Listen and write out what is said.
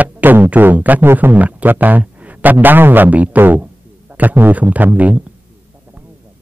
Trần truồng, các ngươi không mặc cho ta, ta đau và bị tù, các ngươi không thăm viếng.